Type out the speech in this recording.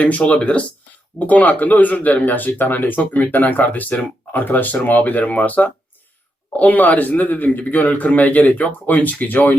Demiş olabiliriz. Bu konu hakkında özür dilerim gerçekten. Hani çok ümitlenen kardeşlerim, arkadaşlarım, abilerim varsa. Onun haricinde dediğim gibi gönül kırmaya gerek yok. Oyun çıkınca oyun.